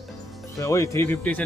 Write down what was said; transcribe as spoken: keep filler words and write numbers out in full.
तो वही three fifty से।